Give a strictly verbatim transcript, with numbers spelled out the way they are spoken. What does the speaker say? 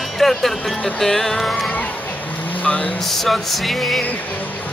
Ansatsi.